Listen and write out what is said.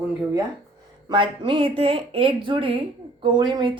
घेऊया. मी इथे एक जुडी कोवळी मेथी.